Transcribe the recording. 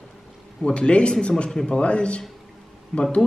Вот лестница, можешь по ней полазить. Батут.